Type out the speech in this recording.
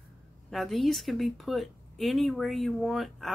Now these can be put anywhere you want. I